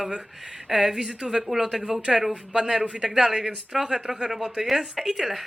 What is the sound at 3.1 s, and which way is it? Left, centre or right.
Speech, centre.